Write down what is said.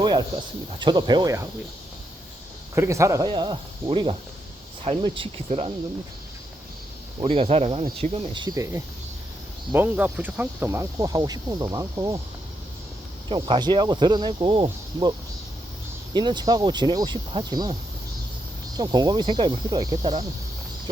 배워야 할 것 같습니다. 저도 배워야 하고요. 그렇게 살아가야 우리가 삶을 지키더라는 겁니다. 우리가 살아가는 지금의 시대에 뭔가 부족한 것도 많고 하고 싶은 것도 많고 좀 과시하고 드러내고 뭐 있는 척하고 지내고 싶어 하지만 좀 곰곰이 생각해 볼 필요가 있겠다라는.